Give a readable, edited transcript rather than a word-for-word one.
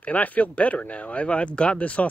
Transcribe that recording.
And I feel better now. I've got this off.